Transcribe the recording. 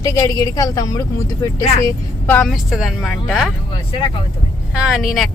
గడిగడికి వాళ్ళ తమ్ముడికి ముద్దు పెట్టేసి పామిస్తుంది అనమాట. నేను.